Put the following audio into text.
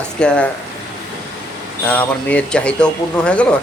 আজকে আমার মেয়ের চাহিদাও পূর্ণ হয়ে গেল।